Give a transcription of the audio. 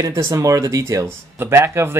Get into some more of the details. The back of the